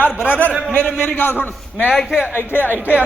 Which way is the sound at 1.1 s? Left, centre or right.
Left.